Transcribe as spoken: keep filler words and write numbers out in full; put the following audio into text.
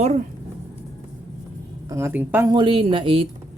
Ang ating panghuli na eight.